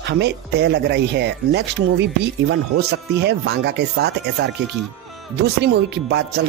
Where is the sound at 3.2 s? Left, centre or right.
Right.